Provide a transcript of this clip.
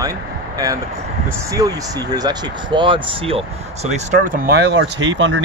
And the seal you see here is actually a quad seal. So they start with a mylar tape underneath.